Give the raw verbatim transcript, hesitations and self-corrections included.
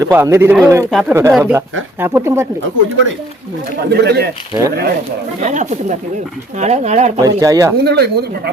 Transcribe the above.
ഇപ്പൊ അന്ന് ഇതിന് വീണ്. താപ്പൊട്ടും പറഞ്ഞിട്ട് താപ്പൊട്ടും പറഞ്ഞിട്ട്. അത് കൊഞ്ഞു പണി. ഞാൻ താപ്പൊട്ടും പറഞ്ഞു. നാളെ നാളെ അടക്കം. മരിച്ചായ. മൂന്നുള്ള മൂന്ന്.